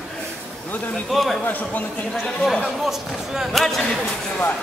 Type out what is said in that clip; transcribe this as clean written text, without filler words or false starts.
Бедрами перекрывай, чтобы он на тебя не Ножку уже. Начали. Перекрывай.